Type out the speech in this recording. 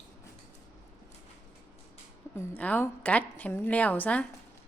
เอากัดให้มันแล้วซะ